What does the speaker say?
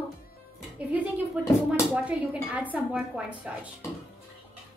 If you think you put too much water, you can add some more cornstarch.